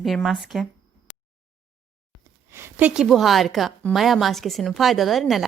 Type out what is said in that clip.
Bir maske. Peki bu harika maya maskesinin faydaları neler?